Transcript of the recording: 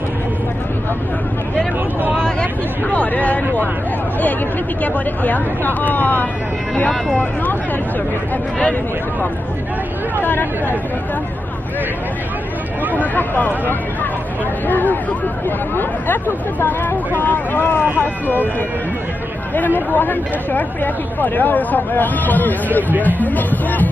Dere må gå. Jeg fikk bare lov. Egentlig fikk jeg bare én. Så ah, we are four. No self-service. Everybody needs to come. Der er det deg, Sebastian. Nå kommer pappa også. Jeg tok det der jeg sa å, har small kids. Dere må gå og hente sjøl, fordi jeg fikk bare Ja, det samme. Jeg fikk bare én brikke.